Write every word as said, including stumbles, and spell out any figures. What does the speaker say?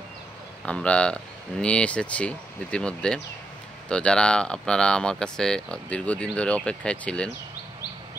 আমরা নিয়ে এসেছি ইতিমধ্যে। তো যারা আপনারা আমার কাছে দীর্ঘদিন ধরে অপেক্ষায় ছিলেন।